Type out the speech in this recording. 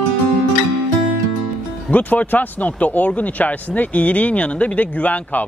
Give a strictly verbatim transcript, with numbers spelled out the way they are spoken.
good for trust nokta org'un içerisinde iyiliğin yanında bir de güven kavramı.